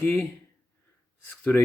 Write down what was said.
Z której